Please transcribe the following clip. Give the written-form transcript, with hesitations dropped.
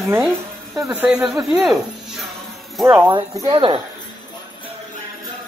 Me, they're the same as with you. We're all in it together.